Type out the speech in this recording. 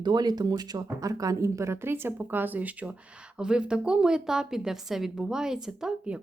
Долі, тому що аркан імператриця показує, що ви в такому етапі, де все відбувається так, як